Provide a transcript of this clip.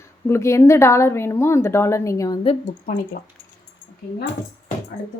உங்களுக்கு எந்த டாலர் வேணுமோ அந்த டாலர் நீங்கள் வந்து புக் பண்ணிக்கலாம். ஓகேங்களா? அடுத்து.